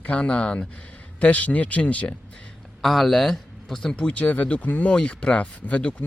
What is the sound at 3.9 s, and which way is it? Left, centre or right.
Speech, left.